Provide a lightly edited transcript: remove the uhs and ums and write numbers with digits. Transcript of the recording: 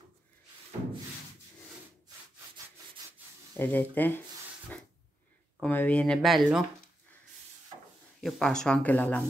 Vedete come viene bello? Io passo anche la lama.